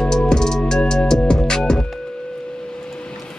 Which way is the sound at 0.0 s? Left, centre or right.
Centre.